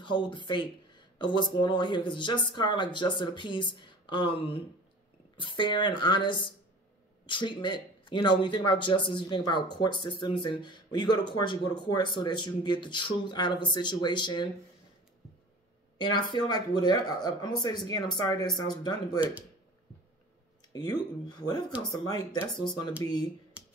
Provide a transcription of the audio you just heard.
Hold the fate of what's going on here, because the Justice card, like justice and peace, fair and honest treatment. You know, when you think about justice, you think about court systems, and when you go to court, you go to court so that you can get the truth out of a situation. And I feel like whatever, I'm gonna say this again, I'm sorry that it sounds redundant, but whatever comes to light, that's what's gonna be.